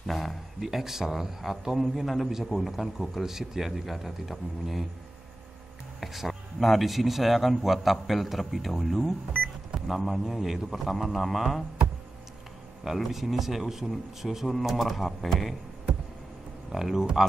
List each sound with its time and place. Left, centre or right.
0.0 s speech: centre
5.9 s speech: centre
12.8 s speech: centre
16.7 s speech: centre